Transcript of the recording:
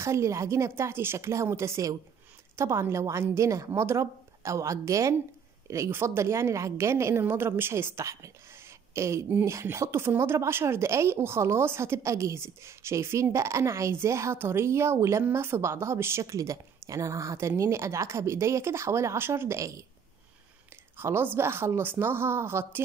اخلي العجينة بتاعتي شكلها متساوي. طبعا لو عندنا مضرب أو عجان يفضل يعني العجان، لأن المضرب مش هيستحمل. نحطه في المضرب 10 دقايق وخلاص هتبقى جهزت. شايفين بقى أنا عايزاها طرية ولمة في بعضها بالشكل ده، يعني أنا هتنيني ادعكها بايديا كده حوالي 10 دقايق. خلاص بقى خلصناها، غطيها.